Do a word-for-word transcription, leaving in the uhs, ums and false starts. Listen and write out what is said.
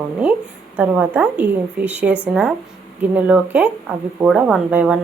తర్వాత ఈ ఫిష్ చేసిన గిన్నెలోకే అవి కూడా one by one.